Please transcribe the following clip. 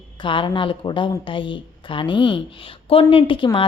కారణాలు కూడా ఉంటాయి. కానీ కొన్నింటికి.